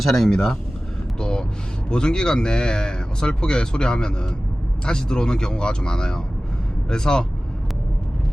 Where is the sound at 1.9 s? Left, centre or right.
Left.